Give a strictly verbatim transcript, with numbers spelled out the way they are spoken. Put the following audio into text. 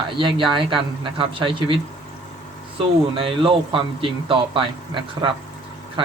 แยกย้ายกันนะครับ ใช้ชีวิต สู้ในโลกความจริงต่อไปนะครับ